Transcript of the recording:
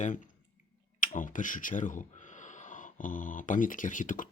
В першу чергу пам'ятки архітектури.